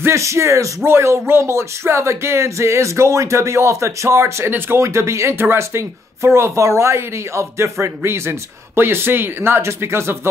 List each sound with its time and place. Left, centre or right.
0.0 s speech: right